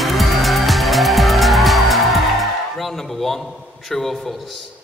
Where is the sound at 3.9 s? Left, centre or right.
Centre.